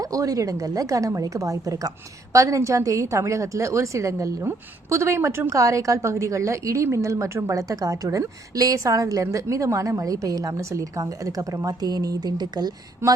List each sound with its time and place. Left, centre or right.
0.0 s a woman's voice: right